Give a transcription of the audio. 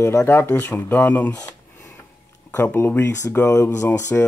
I got this from Dunham's a couple of weeks ago. It was on sale.